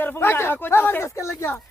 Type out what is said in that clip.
লাগিয়া।